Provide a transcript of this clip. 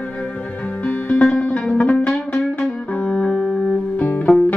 (no speech)